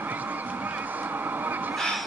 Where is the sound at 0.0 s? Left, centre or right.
Right.